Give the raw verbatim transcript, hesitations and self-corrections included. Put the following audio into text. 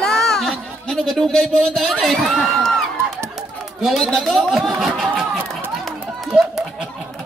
Ano gadugay pa man tayo eh. Gawat na ko.